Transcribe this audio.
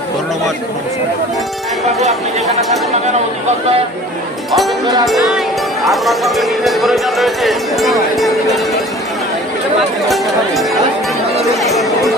ধন্যবাদ, নমস্কার। বাবু, আপনি যেখানে থাকুন না কেন অতি সত্বর অফিস করে আসুন, আপনার সঙ্গে বিশেষ প্রয়োজন রয়েছে।